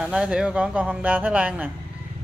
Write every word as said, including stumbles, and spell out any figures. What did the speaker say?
Đây thì con con Honda Thái Lan nè.